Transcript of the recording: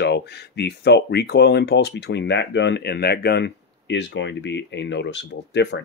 So the felt recoil impulse between that gun and that gun is going to be a noticeable difference.